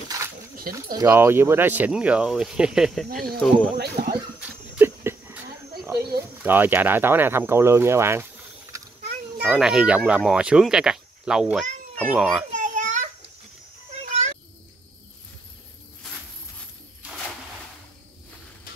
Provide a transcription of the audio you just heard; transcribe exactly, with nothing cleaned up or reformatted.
Rồi với bữa đó xỉn rồi. Rồi chờ đợi tối nay thăm câu lương nha các bạn. Tối nay hy vọng là mò sướng cái cây. Lâu rồi không mò.